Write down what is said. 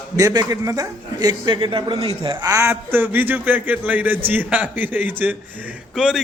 બે પેકેટ નતા, એક પેકેટ આપણે નહીં થાય. આ તો બીજું પેકેટ લઈને જીયા આવી રહી છે. કોરી.